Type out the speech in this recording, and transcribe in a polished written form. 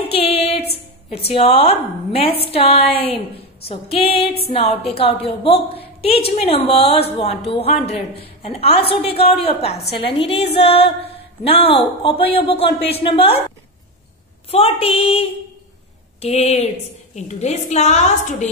Kids, it's your maths time. So kids, now take out your book, teach me numbers 1 to 100, and also take out your pencil and eraser. Now open your book on page number 40. Kids, in today's class, today